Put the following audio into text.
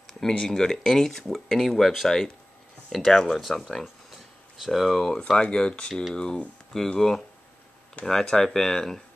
It means you can go to any website and download something. So if I go to Google and I type in